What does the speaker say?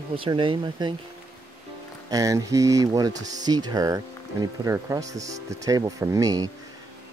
Was her name, I think. And he wanted to seat her, and he put her across the table from me.